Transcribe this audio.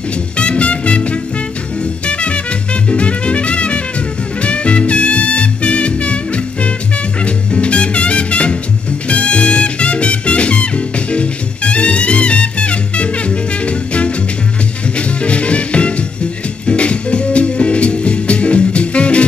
(no speech)